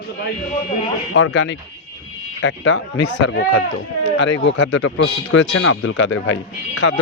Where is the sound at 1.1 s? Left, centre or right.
Left.